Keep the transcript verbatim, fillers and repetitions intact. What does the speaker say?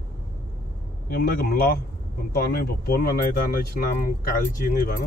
ខ្ញុំនៅកំឡោះមិនទាន់មានប្រពន្ធមកន័យថានៅឆ្នាំកៅសិបជាងអីបាទ។